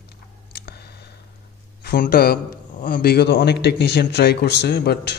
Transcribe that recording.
ফোনটা বিগত অনেক টেকনিশিয়ান ট্রাই করছে, বাট